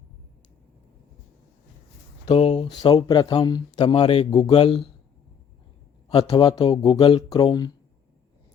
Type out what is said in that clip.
તો સૌ પ્રથમ તમારે ગૂગલ અથવા તો ગૂગલ ક્રોમ.